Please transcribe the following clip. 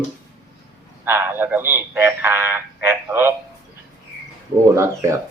แล้วก็มี 85 86 โอ้ หลักแปด